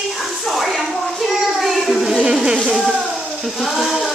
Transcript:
I'm sorry, I'm blocking your view.